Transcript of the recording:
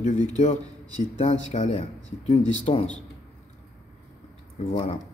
De vecteur, c'est un scalaire, c'est une distance. Voilà.